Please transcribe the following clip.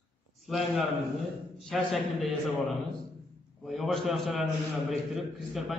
Slaymlarimizni shar shaklida yasab olamiz va yog'och tayoqchalarimiz bilan biriktirib kristal.